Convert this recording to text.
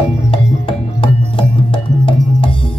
(no speech)